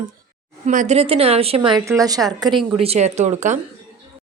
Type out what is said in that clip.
മധുരത്തിനാവശ്യമായിട്ടുള്ള ശർക്കരയും കൂടി ചേർത്ത് കൊടുക്കാം.